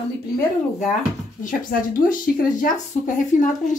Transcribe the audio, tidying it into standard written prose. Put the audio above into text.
Em primeiro lugar, a gente vai precisar de 2 xícaras de açúcar refinado pra gente